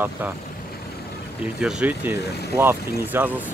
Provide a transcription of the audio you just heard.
Их держите, в плавки нельзя.